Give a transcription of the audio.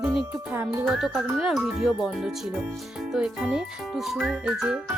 দিন একটু ফ্যামিলিগত কারণে না ভিডিও বন্ধ ছিল। তো এখানে টুসু এই যে।